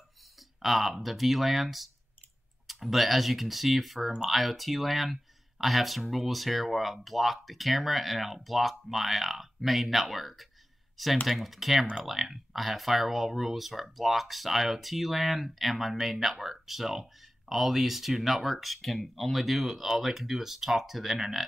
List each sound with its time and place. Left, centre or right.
0.4 s speech: centre